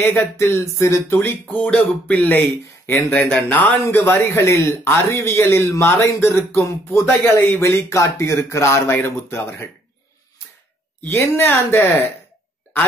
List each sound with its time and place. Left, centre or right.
0.0 s speech: left
11.1 s speech: left